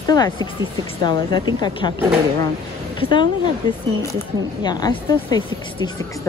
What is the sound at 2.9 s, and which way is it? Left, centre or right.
Speech, centre.